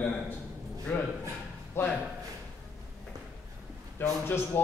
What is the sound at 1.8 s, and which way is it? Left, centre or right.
Speech, left.